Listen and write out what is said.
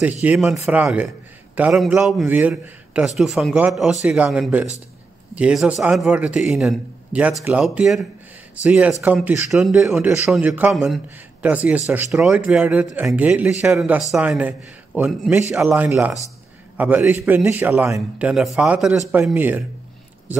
Dich jemand frage: Darum glauben wir, dass du von Gott ausgegangen bist. Jesus antwortete ihnen: Jetzt glaubt ihr? Siehe, es kommt die Stunde und ist schon gekommen, dass ihr zerstreut werdet, ein jeglicher in das Seine, und mich allein lasst. Aber ich bin nicht allein, denn der Vater ist bei mir.